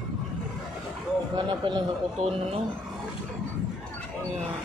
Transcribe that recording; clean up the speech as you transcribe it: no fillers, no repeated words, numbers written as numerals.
Kana pa lang hakuton, no. Kaya.